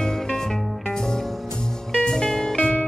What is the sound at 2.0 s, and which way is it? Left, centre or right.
Music, centre.